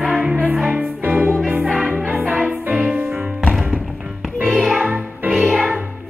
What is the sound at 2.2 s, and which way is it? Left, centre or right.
Music, right.